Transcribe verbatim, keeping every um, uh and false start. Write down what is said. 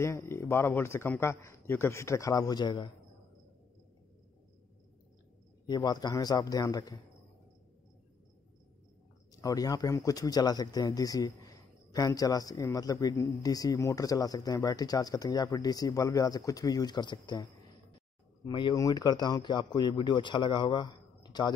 बारह वोल्ट से कम का, ये कैपेसिटर ख़राब हो जाएगा। ये बात का हमेशा आप ध्यान रखें। और यहाँ पे हम कुछ भी चला सकते हैं, D C fan चला मतलब कि D C motor चला सकते हैं, बैटरी चार्ज करते हैं, या फिर D C bulb जला सकते हैं, कुछ भी यूज कर सकते हैं। मैं ये उम्मीद करता हूँ कि आपको ये वीडियो अच्छा लगा होगा। चार्ज।